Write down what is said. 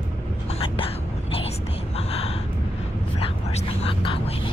Mga dahon, mga flowers ng mga kahoy.